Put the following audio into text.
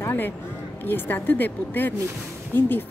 Este atât de puternic, indiferent.